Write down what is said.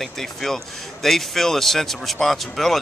I think they feel a sense of responsibility.